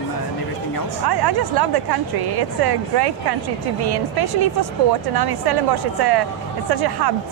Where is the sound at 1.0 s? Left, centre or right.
Right.